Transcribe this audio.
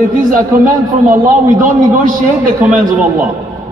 It is a command from Allah. We don't negotiate the commands of Allah.